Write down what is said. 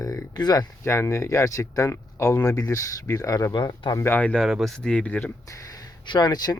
Güzel yani, gerçekten alınabilir bir araba. Tam bir aile arabası diyebilirim. Şu an için.